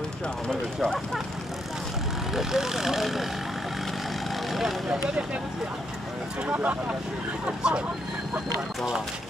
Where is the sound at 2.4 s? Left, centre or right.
Centre.